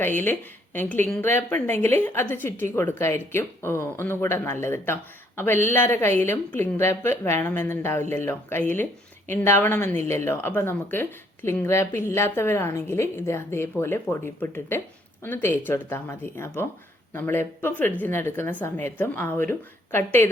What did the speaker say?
കയ്യിൽ cling rap ഉണ്ടെങ്കിൽ അത് ചുറ്റി കൊടുക്കായിരിക്കും ഒന്നും കൂടെ നല്ലത് കേട്ടോ. അപ്പോൾ എല്ലാവരുടെ കയ്യിലും ക്ലിങ് റാപ്പ് വേണമെന്നുണ്ടാവില്ലല്ലോ, കയ്യിൽ ഉണ്ടാവണമെന്നില്ലല്ലോ. അപ്പോൾ നമുക്ക് ക്ലിങ് റാപ്പ് ഇല്ലാത്തവരാണെങ്കിൽ ഇത് അതേപോലെ പൊടിപ്പിട്ടിട്ട് ഒന്ന് തേച്ച് കൊടുത്താൽ മതി. അപ്പോൾ നമ്മളെപ്പം ഫ്രിഡ്ജിൽ നിന്ന് എടുക്കുന്ന സമയത്തും ആ ഒരു കട്ട് ചെയ്ത്